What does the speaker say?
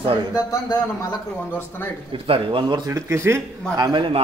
ತಂದ ನಮ್ಮ ಮಾಲಕರು ಒಂದ್ ವರ್ಷ ತನ ಇಡ್ತಾರೆ. ಇಡ್ತಾರೆ, ಒಂದ್ ವರ್ಷ ಹಿಡಿದ ಕೇಸಿ ಆಮೇಲೆ.